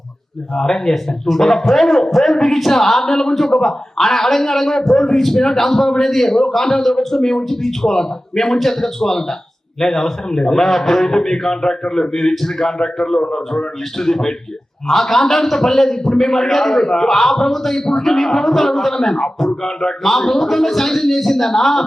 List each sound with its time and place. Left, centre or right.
0.5 s a man's voice: centre
12.5 s a man's voice: centre